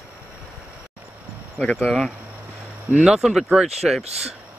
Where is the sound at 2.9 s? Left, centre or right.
Centre.